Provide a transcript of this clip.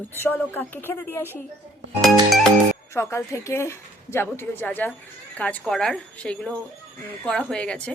চলো কাককে খেতে দিয়ে আসি। সকাল থেকে যাবতীয় যা যা কাজ করার সেগুলো করা হয়ে গেছে।